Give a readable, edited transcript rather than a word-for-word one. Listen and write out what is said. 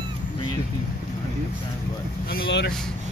Bring anything, any concerns, but I'm the loader.